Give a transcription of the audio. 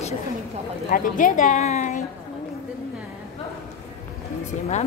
Ate Jedi. Si Ma'am.